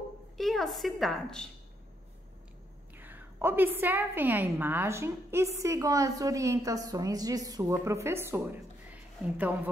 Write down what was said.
e a cidade. Observem a imagem e sigam as orientações de sua professora. Então,